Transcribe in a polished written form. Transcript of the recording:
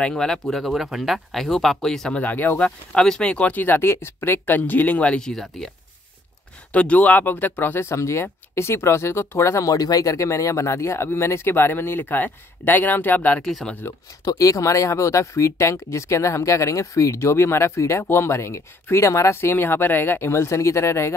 Drawing वाला पूरा का पूरा फंडा। I hope आपको ये समझ आ गया होगा। अब इसमें एक और चीज़ आती है, स्प्रे कंजीलिंग वाली चीज़ आती है। तो जो आप अभी तक प्रोसेस समझे हैं, इसी प्रोसेस को थोड़ा सा मॉडिफाई करके मैंने यहाँ बना दिया। अभी मैंने इसके बारे में नहीं लिखा है, डायग्राम से आप डायरेक्टली समझ लो। तो एक हमारे यहाँ पे होता है फीड टैंक, जिसके अंदर हम क्या करेंगे, फीड, जो भी हमारा फीड है वो हम भरेंगे। फीड हमारा सेम यहाँ पर रहेगा, इमल्सन की तरह रहेगा।